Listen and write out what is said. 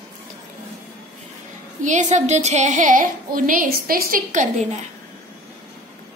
ये सब जो 6 है उन्हें इस पे स्टिक कर देना है।